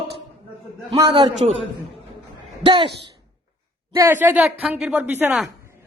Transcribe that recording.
Mother চোদ। দেশ দেশ, এই দেখ খাঙ্কির পর বিছানা।